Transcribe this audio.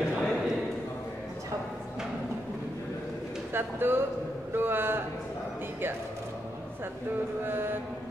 1, 2, 3. 1, 2.